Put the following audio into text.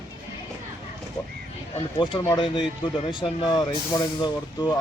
ಒಂದು ಪೋಸ್ಟರ್ ಮಾಡೋದ್ರಿಂದ ಇದ್ದು, ಡೊನೇಷನ್ ರೈಸ್ ಮಾಡೋದ್ರಿಂದ ಹೊರತು.